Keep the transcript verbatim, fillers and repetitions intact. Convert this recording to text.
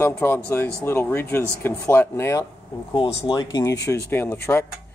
Sometimes these little ridges can flatten out and cause leaking issues down the track.